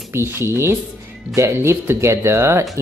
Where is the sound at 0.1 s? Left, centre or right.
Right.